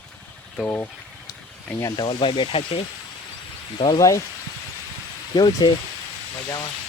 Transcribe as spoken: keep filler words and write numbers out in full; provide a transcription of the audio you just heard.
તો અહીંયા ધવલભાઈ બેઠા છે. ધવલભાઈ, કેવું છે? મજામાં.